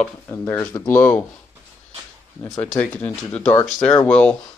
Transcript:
And there's the glow. And if I take it into the dark stairwell,